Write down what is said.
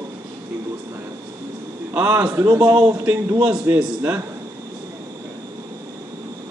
Tem duas tarefas. Ah, Asdrubal tem duas vezes, né?